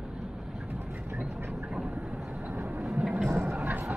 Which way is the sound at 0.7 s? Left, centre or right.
Right.